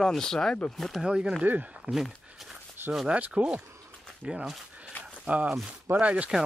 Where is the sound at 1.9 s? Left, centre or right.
Centre.